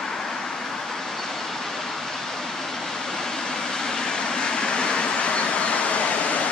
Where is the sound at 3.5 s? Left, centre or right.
Centre.